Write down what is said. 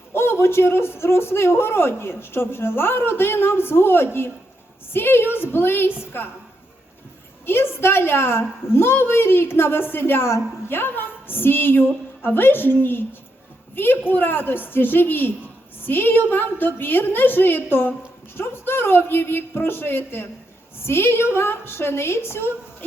Овочі росли в городі, щоб жила родина в згоді. Сію зблизька і здаля, новий рік на Василя, я вам сію, а ви жніть. Вік у радості живіть, сію вам добірне жито, щоб здоров'я вік прожити. Сію вам пшеницю.